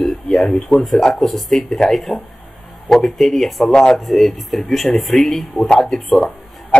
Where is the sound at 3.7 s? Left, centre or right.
Centre.